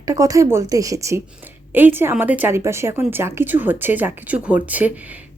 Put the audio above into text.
একটা কথাই বলতে এসেছি, এই যে আমাদের চারিপাশে এখন যা কিছু হচ্ছে, যা কিছু ঘটছে,